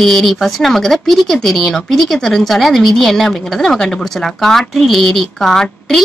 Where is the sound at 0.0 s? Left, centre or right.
Centre.